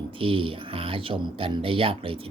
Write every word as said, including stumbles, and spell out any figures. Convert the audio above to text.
ที่หาชมกันได้ยากเลยที